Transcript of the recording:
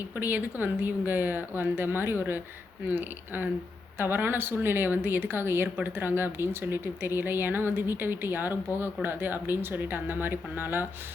இப்படி எதுக்கு வந்து இவங்க அந்த மாதிரி ஒரு தவறான சூழ்நிலையை வந்து எதுக்காக ஏற்படுத்துகிறாங்க அப்படின்னு சொல்லிட்டு தெரியல. ஏன்னா வந்து வீட்டை விட்டு யாரும் போகக்கூடாது அப்படின்னு சொல்லிட்டு அந்த மாதிரி பண்ணாலா?